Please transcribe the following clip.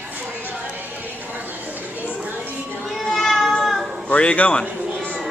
Where are you going?